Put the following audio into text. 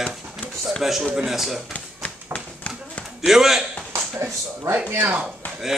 Especially Vanessa. Do it! Right now.